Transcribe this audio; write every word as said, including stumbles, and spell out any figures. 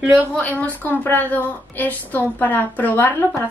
Luego hemos comprado esto para probarlo, para